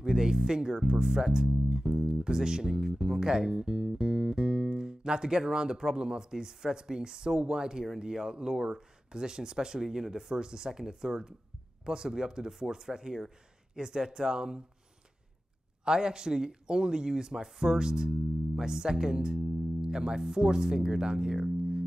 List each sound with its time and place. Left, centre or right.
0.0 s music: right
0.5 s speech: right
12.4 s speech: centre
12.7 s speech: right
15.8 s speech: right